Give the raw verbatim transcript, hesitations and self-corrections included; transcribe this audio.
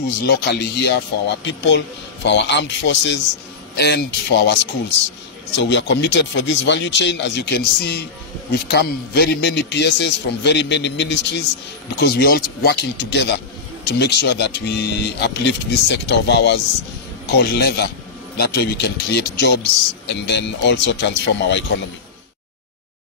Locally here for our people, for our armed forces, and for our schools. So we are committed for this value chain. As you can see, we've come very many P Ss from very many ministries because we're all working together to make sure that we uplift this sector of ours called leather. That way we can create jobs and then also transform our economy.